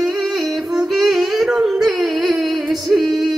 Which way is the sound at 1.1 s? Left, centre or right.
Centre.